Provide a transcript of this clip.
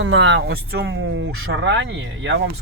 На ось цьому шарані я вам.